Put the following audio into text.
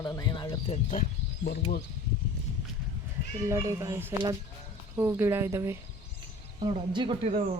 ನೋಡೋಣ ಏನಾಗುತ್ತೆ ಅಂತ, ಬರ್ಬೋದು. ಇಲ್ಲ ಗಾಯ್ಸ್, ಎಲ್ಲ ಹೂ ಗಿಡ ಇದ್ದಾವೆ. ನೋಡು, ಅಜ್ಜಿ ಕೊಟ್ಟಿದ್ದು.